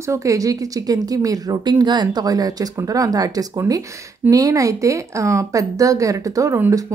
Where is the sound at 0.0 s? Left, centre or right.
Right.